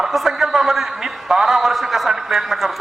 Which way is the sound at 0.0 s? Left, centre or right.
Centre.